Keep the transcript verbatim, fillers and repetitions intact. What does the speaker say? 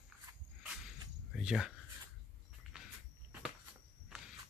Thấy chưa?